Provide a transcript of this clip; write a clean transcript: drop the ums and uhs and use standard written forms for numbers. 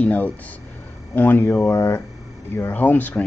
Notes on your home screen.